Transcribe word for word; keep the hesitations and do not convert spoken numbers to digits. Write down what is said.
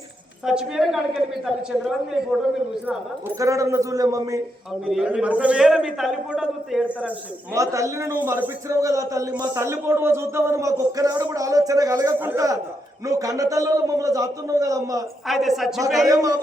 చచ్చిపోయిన కాడికి మీ తల్లి చంద్రబాబు మీ ఫోటో మీరు చూసినారా? ఒక్కనాడన్న చూడలే మమ్మీ. మీరు ఏమి- ఒకవేళ మీ తల్లి ఫోటో చూస్తే ఏడతారని చెప్పి. మా తల్లిని నువ్వు మరిపించినావు కదా తల్లి, మా తల్లి ఫోటో చూద్దామని మాకు ఒక్కనాడు కూడా ఆలోచన కలగకుండా నువ్వు కన్న తల్లిలో మమ్మల్ని చాస్తున్నావు కదమ్మా. అయితే చచ్చిపోయి మాకు అదే మా.